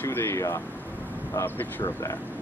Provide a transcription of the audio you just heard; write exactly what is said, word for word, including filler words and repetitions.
Shoot a uh, uh, picture of that.